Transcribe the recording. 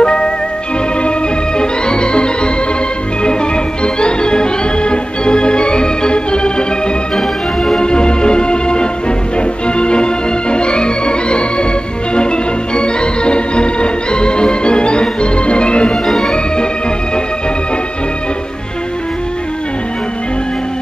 (no speech)